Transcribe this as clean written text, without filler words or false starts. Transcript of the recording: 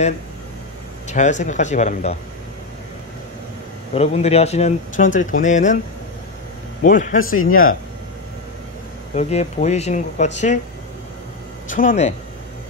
잘 생각하시기 바랍니다. 여러분들이 하시는 1,000원짜리 돈에는 뭘 할 수 있냐? 여기에 보이시는 것 같이 1,000원에.